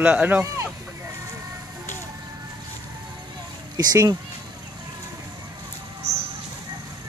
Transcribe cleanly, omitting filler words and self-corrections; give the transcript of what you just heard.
Ano? Ising.